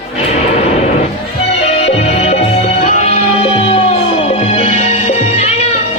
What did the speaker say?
না না।